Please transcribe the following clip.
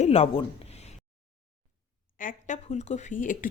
লবণ। একটা ফুলকপি একটু।